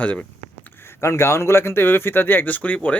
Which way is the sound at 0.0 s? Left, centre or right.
Centre.